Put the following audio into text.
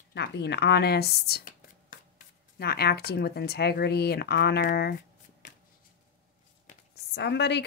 Not being honest, not acting with integrity and honor. Somebody